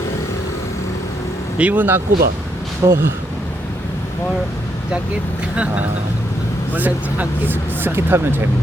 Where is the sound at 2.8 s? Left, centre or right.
Right.